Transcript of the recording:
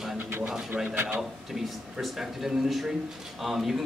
Sometimes you will have to write that out to be respected in the industry. You can